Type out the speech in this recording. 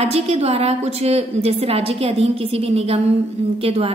राज्य के द्वारा कुछ, जैसे राज्य के अधीन किसी भी निगम के द्वारा।